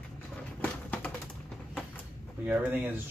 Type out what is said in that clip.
But yeah, everything is